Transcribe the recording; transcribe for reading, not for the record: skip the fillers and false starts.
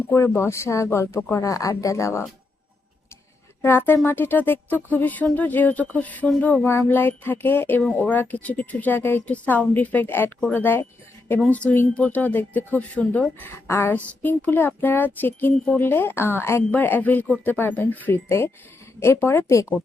করে বসা, গল্প করা, আড্ডা দেওয়া। রাতের মাটিটা দেখতে খুবই সুন্দর, যেহেতু খুব সুন্দর ওয়ার্ম লাইট থাকে এবং ওরা কিছু কিছু জায়গায় একটু sound effect add করে দেয় এবং সুইমিং পুলটাও দেখতে খুব সুন্দর। আর সুইমিং পুলে আপনারা চেক ইন করলে একবার অ্যাভেল করতে পারবেন ফ্রিতে, এরপরে পে করতে।